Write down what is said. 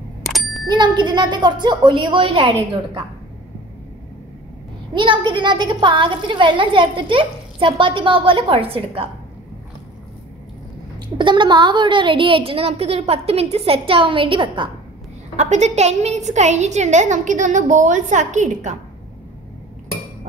ഇനി നമുക്കിതിനകത്ത് കുറച്ച് olive oil add ചെയ്ത് കൊടുക്കാം. ഇനി നമുക്കിതിനകത്തേക്ക് പാകത്തിന് വെള്ളം ചേർത്തിട്ട് ചപ്പാത്തി മാവ് പോലെ കുഴച്ചെടുക്കാം. ഇപ്പം നമ്മുടെ മാവ് ഇവിടെ റെഡി ആയിട്ടുണ്ട്. നമുക്കിതൊരു 10 മിനിറ്റ് സെറ്റ് ആവാൻ വേണ്ടി വെക്കാം. അപ്പം ഇത് 10 മിനിറ്റ്സ് കഴിഞ്ഞിട്ടുണ്ട്. നമുക്കിതൊന്ന് ബോൾസ് ആക്കി എടുക്കാം.